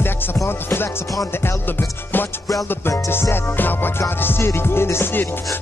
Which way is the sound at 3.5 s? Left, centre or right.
Left.